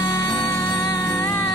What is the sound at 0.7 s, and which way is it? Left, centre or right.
Music, left.